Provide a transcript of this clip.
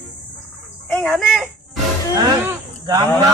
Ingani. Gama.